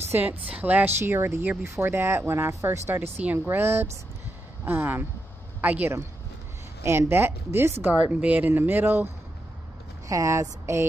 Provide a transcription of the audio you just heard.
Since last year or the year before that, when I first started seeing grubs, I get them. And this garden bed in the middle has a